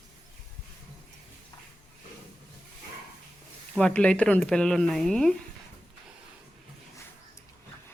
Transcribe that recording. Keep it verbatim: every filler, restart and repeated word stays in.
వాటిలో అయితే రెండు పిల్లలు ఉన్నాయి.